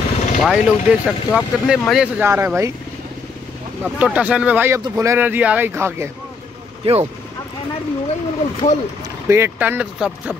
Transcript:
भाई लोग देख सकते हो आप कितने मजे से जा रहे हैं भाई। अब तो टशन में भाई, अब तो फुल एनर्जी आ गई खा के, क्यों? अब एनर्जी हो गई बिल्कुल फुल, पेट टन सब।